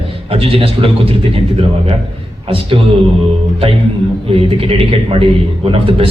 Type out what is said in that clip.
ಅರ್ಜುನ್ ಜನ್ಯ ಸ್ಟುಡಿಯೋಲಿ ಕೂತಿರ್ತೀನಿ ಅಂತಿದ್ರು ಅವಾಗ. ಅಷ್ಟು ಟೈಮ್ ಇದಕ್ಕೆ ಡೆಡಿಕೇಟ್ ಮಾಡಿ one of the best.